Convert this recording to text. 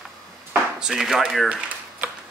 So you got your